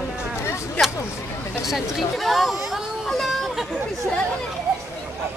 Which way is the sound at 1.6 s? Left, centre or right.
Centre.